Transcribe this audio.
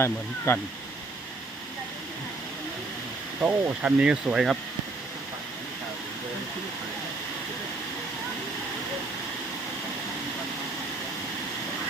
เหมือนกัน โอ้ชั้นนี้สวยครับ